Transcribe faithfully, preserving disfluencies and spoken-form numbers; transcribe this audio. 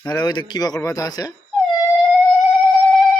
আরে ওই তো কিবা করবা আছে।